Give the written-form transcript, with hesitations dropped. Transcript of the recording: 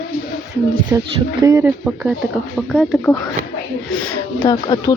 74 в пакетиках, в пакетиках. Так, а тут.